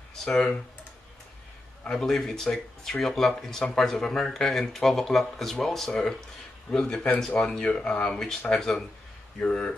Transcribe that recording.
So I believe it's like 3 o'clock in some parts of America and 12 o'clock as well. So it really depends on your which time zone you're.